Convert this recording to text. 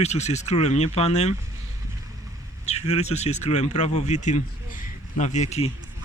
Chrystus jest królem, nie panem. Chrystus jest królem prawowitym na wieki.